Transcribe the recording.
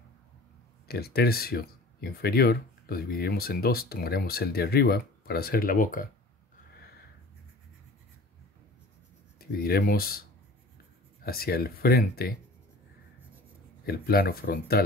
El tercio inferior lo dividiremos en dos, tomaremos el de arriba para hacer la boca. Dividiremos hacia el frente el plano frontal.